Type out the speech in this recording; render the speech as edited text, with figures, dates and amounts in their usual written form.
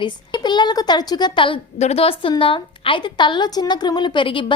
మీ పిల్లలకు తరచుగా తల దురద వస్తుందా? అయితే తలలో చిన్న క్రిములు పెరిగి.